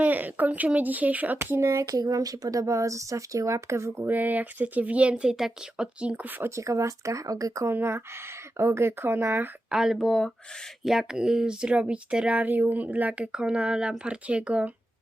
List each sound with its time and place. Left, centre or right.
0.0 s speech: right
4.1 s speech: right
6.6 s speech: right
7.7 s speech: right
9.6 s speech: centre
10.8 s speech: centre